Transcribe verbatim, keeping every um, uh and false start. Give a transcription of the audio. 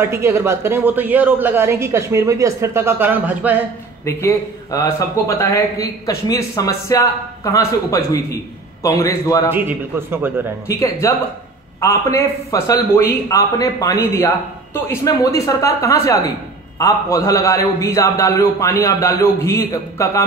Party की अगर बात करें, वो तो ये आरोप लगा रहे हैं कि कश्मीर में भी अस्थिरता का कारण भाजपा है। देखिए, सबको पता है कि कश्मीर समस्या कहां से उपज हुई थी, कांग्रेस द्वारा। जी जी बिल्कुल, उसमें कोई दो राय नहीं। ठीक है, जब आपने फसल बोई, आपने पानी दिया, तो इसमें मोदी सरकार कहां से आ गई? आप पौधा लगा रहे हो, बीज आप डाल रहे हो, पानी आप डाल रहे हो, घी का काम।